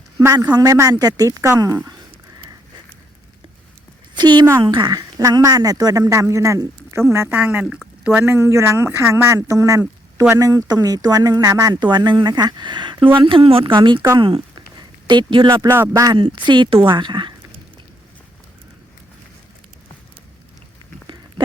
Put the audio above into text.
บ้านของแม่บ้านจะติดกล้อง สี่หม่องค่ะ หลังบ้านน่ะตัวดำๆอยู่นั่น ตรงหน้าต่างนั่นตัวหนึ่งอยู่หลังข้างบ้านตรงนั้นตัวหนึ่ง ตรงนี้ตัวหนึ่ง หน้าบ้านตัวหนึ่งนะคะ รวมทั้งหมดก็มีกล้อง ติดอยู่รอบๆบ้านสี่ตัวค่ะ